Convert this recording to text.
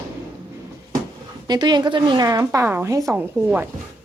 ในตู้เย็นก็จะมีน้ำเปล่าให้2ขวด